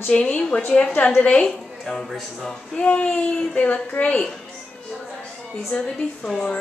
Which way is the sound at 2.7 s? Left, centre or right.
Left.